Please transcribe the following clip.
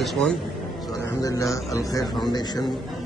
This one. So Alhamdulillah, Al Khair Foundation.